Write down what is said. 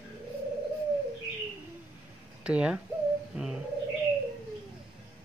Itu ya.